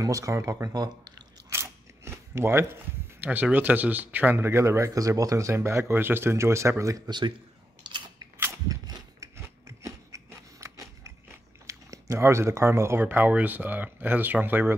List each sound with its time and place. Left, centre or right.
0.0 s speech: right
0.7 s speech: right
1.5 s a sound: right
3.3 s speech: centre; by 7.0 s right
7.1 s speech: right
7.8 s scissors: right
8.6 s cap gun: right
9.2 s scissors: right
11.6 s typing: right
13.0 s speech: right